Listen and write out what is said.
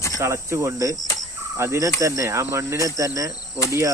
കളച്ചുകൊണ്ട് അതിനെ തന്നെ, ആ മണ്ണിനെ തന്നെ പൊടിയാ.